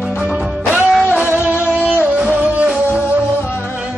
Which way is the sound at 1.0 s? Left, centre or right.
Right.